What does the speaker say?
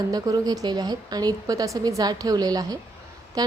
बंद करून घेतलेले आहेत आणि इतपत असं मी जाड ठेवलेलं आहे.